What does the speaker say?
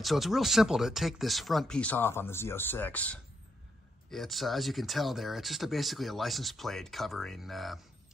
So it's real simple to take this front piece off on the Z06. It's, as you can tell there, it's just basically a license plate covering.